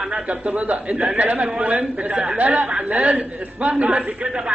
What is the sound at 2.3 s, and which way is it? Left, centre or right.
A man's voice, right.